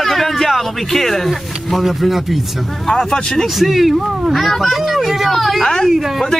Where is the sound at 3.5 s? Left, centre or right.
Centre.